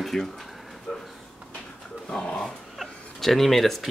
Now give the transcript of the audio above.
Thank you. Aw. Jenny made us